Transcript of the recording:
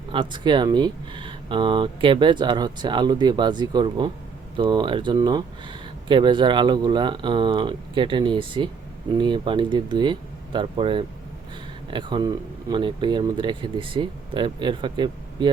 আজকে আমি ক্যাবেজ আর হচ্ছে আলু দিয়ে ভাজি করব। তো এর জন্য ক্যাবেজ আর আলুগুলা কেটে নিয়েছি, নিয়ে পানি দিয়ে ধুয়ে তারপরে এখন মানে একটা ইয়ের মধ্যে রেখে দিছি। তো এর ফাঁকে পেঁয়াজ।